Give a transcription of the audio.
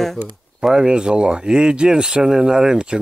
Повезло. Единственный на рынке.